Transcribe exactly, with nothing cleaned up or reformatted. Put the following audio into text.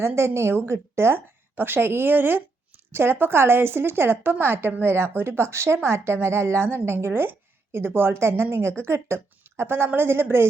തന്നെയാവും കിട്ടുക. പക്ഷേ ഈ ഒരു ചിലപ്പോൾ കളേഴ്സിൽ ചിലപ്പോൾ മാറ്റം വരാം, ഒരു പക്ഷേ മാറ്റം വരാം, അല്ലാന്നുണ്ടെങ്കിൽ ഇതുപോലെ തന്നെ നിങ്ങൾക്ക് കിട്ടും. അപ്പോൾ നമ്മളിതിൽ ബ്രേസ്.